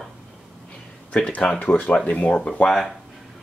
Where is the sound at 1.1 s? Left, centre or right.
Left.